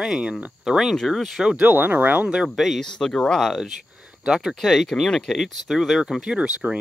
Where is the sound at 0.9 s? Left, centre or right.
Centre.